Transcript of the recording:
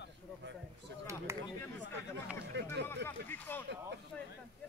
Łapiemy skargę na gościa, tutaj ma na klatę, Wiktor!